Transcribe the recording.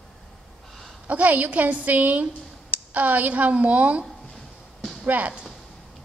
Okay, you can see it have more red.